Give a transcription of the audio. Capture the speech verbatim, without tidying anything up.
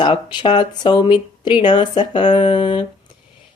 साक्षात् सौमित्रिणा सह।